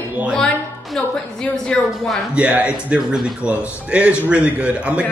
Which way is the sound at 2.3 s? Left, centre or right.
Centre.